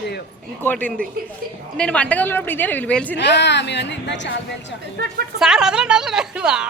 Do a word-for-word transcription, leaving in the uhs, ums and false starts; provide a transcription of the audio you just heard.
ఇంకోటి ఉంది. నేను వంటగదిలో ఉన్నప్పుడు ఇదే వీళ్ళు పేల్చింది. మేమన్నీ ఇందాక చాలా పేల్చాం. సార్, వదలండి, వదలండి.